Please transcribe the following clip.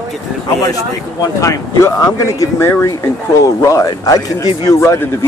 I want to speak one time. I'm going to give Mary and Crow a ride. I can give you a ride to the